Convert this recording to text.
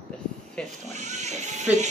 The fifth one. The fifth.